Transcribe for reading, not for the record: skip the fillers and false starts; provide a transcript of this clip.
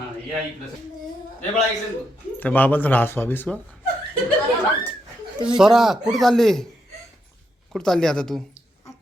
या इकडं. ए बाळा, इकडे. त्या बाबाला थोडा हसवा बिसवा. स्वरा, कुठं चालली? कुठं चालली आता तू?